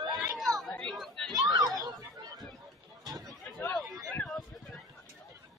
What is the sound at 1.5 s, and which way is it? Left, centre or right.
Chatter, right.